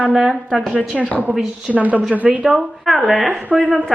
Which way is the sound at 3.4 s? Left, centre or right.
Right.